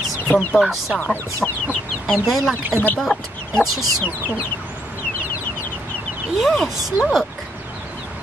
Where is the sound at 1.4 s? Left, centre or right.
Centre.